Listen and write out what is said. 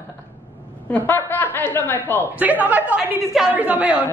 It's not my fault. It's like, it's not my fault. I need these calories on my own.